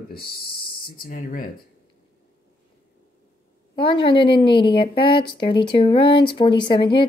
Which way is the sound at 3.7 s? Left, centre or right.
Left.